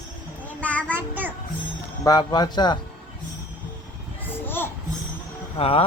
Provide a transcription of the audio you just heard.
बाबाचा. हा.